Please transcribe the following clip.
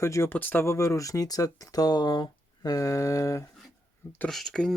Chodzi o podstawowe różnice, to troszeczkę inny.